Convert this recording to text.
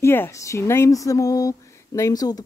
Yes, she names them all, names all the